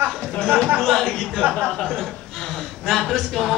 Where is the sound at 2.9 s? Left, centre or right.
Centre.